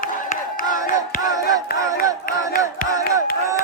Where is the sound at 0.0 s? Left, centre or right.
Left.